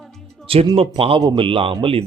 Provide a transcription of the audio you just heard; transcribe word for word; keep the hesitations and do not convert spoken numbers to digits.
ஜென்ம பாவம் இல்லாமல்.